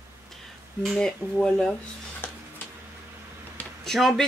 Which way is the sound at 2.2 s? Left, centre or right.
Left.